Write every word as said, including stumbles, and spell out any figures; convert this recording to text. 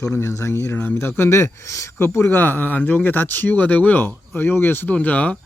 저런 현상이 일어납니다. 그런데 그 뿌리가 안 좋은 게 다 치유가 되고요. 어, 여기에서도 이제.